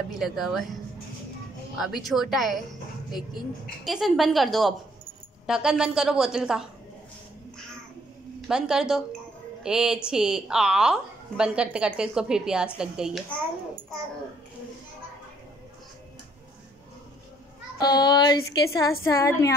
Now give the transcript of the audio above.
अभी लगा हुआ है, अभी छोटा है लेकिन। बंद कर दो, अब ढक्कन बंद करो बोतल का, बंद कर दो। ए छी आ, बंद करते करते इसको फिर प्यास लग गई है। और इसके साथ साथ मैं।